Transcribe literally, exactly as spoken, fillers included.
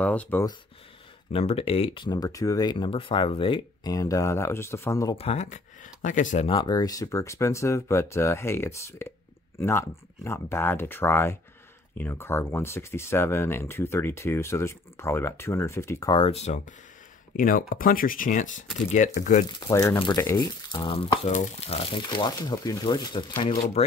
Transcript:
Both numbered eight, number two of eight, number five of eight. And uh, that was just a fun little pack. Like I said, not very super expensive, but uh, hey, it's not, not bad to try. You know, card one sixty-seven and two thirty-two, so there's probably about two hundred fifty cards. So, you know, a puncher's chance to get a good player number to eight. Um, so, uh, thanks for watching. Hope you enjoyed. Just a tiny little break.